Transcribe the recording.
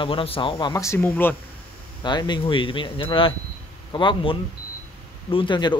456 và maximum luôn. Đấy, mình hủy thì mình lại nhấn vào đây. Các bác muốn đun theo nhiệt độ.